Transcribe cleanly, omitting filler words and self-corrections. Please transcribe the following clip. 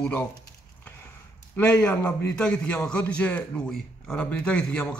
Lei ha un'abilità che si chiama codice, lui ha un'abilità che si chiama.